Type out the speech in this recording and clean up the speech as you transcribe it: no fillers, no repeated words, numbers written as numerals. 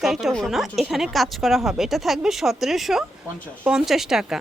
একটা ওড়না, এখানে কাজ করা হবে। এটা থাকবে 1750 টাকা।